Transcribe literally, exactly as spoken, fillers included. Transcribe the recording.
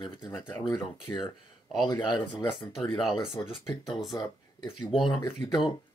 Everything like that. I really don't care. All of the items are less than thirty dollars, so just pick those up if you want them. If you don't,